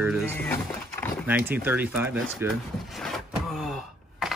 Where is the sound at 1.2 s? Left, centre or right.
Centre.